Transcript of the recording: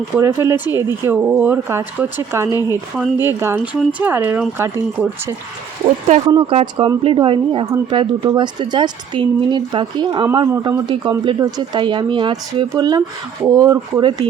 করে ফেলেছি। এদিকে ওর কাজ করছে, কানে হেডফোন দিয়ে গান শুনছে আর এরম কাটিং করছে। ওর তো এখনও কাজ কমপ্লিট হয়নি, এখন প্রায় 2টো বাজতে জাস্ট 3 মিনিট বাকি। আমার মোটামুটি কমপ্লিট হচ্ছে, তাই আমি আজ শুয়ে পড়লাম। ওর করে 3।